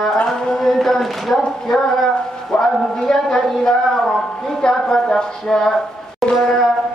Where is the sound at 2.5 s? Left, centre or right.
Centre.